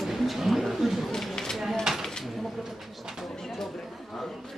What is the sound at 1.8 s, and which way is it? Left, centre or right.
Speech, centre.